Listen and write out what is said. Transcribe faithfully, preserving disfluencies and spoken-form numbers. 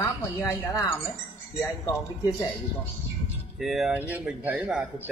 Mà như anh đã làm ấy thì anh có cái chia sẻ gì không? Thì như mình thấy là thực tế.